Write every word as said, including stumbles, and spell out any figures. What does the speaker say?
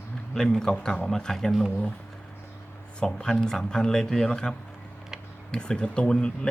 เล่มเก่าๆมาขายกันหนู สองพันสามพันเลยทีเดียวนะครับ หนังสือการ์ตูน